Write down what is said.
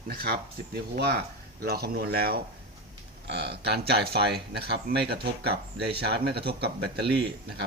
นะครับ 10 นิ้วเพราะว่าเราคำนวณแล้ว การจ่ายไฟนะครับไม่กระทบกับไดชาร์จไม่กระทบกับแบตเตอรี่นะครับ